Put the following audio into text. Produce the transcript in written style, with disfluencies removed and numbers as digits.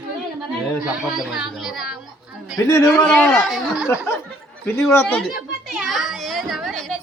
ఏ చెప్పట్లే మంచిగా. పిన్ని నువ్వు కూడా రావాలా? పిన్ని కూడా వస్తుంది.